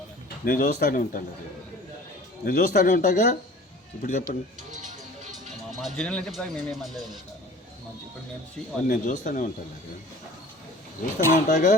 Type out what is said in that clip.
నేను చూస్తూనే ఉంటాను అది. నేను చూస్తూనే ఉంటాగా. ఇప్పుడు చెప్పండి. మా జూనియర్లు అయితే ఇప్పుడు మేమేమనలేదు సార్. ఇప్పుడు మేము నేను చూస్తూనే ఉంటాను, అది చూస్తూనే ఉంటాగా.